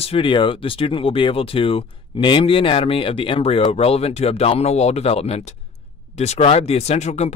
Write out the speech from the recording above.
This video, the student will be able to name the anatomy of the embryo relevant to abdominal wall development, describe the essential components.